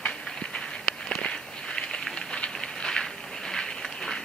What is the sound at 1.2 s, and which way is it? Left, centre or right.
Walk, left.